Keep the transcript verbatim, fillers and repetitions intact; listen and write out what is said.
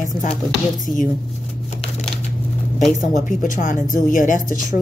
Some type of gift to you based on what people trying to do. Yeah, that's the truth.